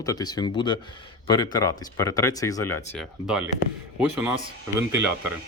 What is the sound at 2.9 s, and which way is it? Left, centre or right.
Speech, centre.